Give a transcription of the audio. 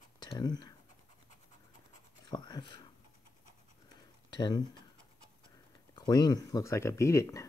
10, 5, 10. Queen. Looks like I beat it.